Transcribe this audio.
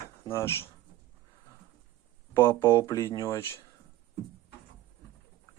Наш папа опліднювач.